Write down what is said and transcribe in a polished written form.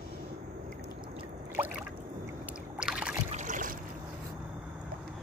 (no speech)